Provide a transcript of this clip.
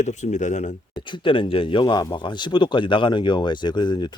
덮습니다. 저는. 출 때는 이제 영하 막 한 15도까지 나가는 경우가 있어요. 그래서 이제.